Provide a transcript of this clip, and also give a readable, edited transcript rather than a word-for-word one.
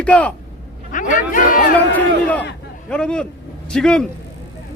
박남춘입니다. 여러분, 지금.